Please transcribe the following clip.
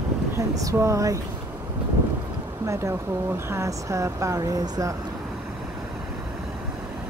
Hence why Meadowhall has her barriers up.